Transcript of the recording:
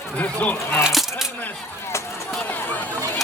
Ernest.